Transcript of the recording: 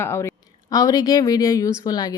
ಅವರಿಗೆ video useful ಆಗಿದೆ.